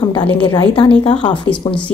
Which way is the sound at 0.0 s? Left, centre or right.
Centre.